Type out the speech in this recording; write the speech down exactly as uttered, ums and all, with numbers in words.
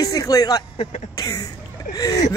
Basically, like.